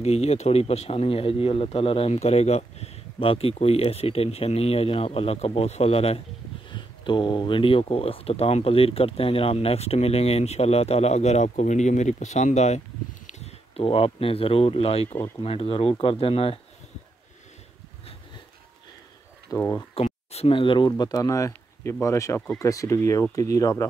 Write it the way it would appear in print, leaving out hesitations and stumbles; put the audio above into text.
ये थोड़ी परेशानी है जी, अल्लाह ताला रहम करेगा, बाकी कोई ऐसी टेंशन नहीं है जनाब, अल्लाह का बहुत फजल है। तो वीडियो को इख्तिताम पज़ीर करते हैं जनाब, नेक्स्ट मिलेंगे इंशाअल्लाह ताला। अगर आपको वीडियो मेरी पसंद आए तो आपने ज़रूर लाइक और कमेंट ज़रूर कर देना है। तो कमेंट्स में ज़रूर बताना है ये बारिश आपको कैसी लगी है। ओके जी, राम राम।